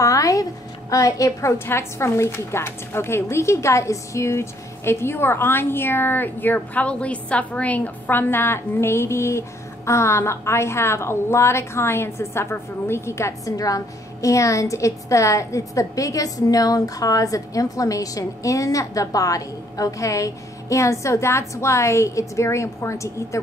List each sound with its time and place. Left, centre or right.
0.0 s a woman's voice: left
1.7 s a woman's voice: left
13.6 s a woman's voice: left